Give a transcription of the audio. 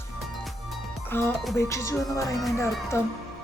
ആ ഉപേക്ഷിച്ചു എന്ന് പറയുന്നതിന്റെ അർത്ഥം.